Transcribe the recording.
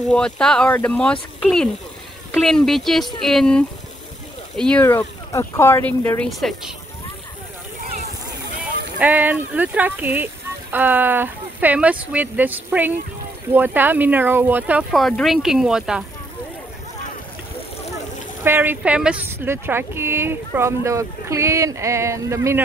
Water or the most clean beaches in Europe according to research. And Loutraki famous with the spring water, mineral water for drinking water. Very famous Loutraki from the clean and the mineral.